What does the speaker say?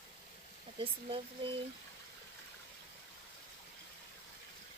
At this lovely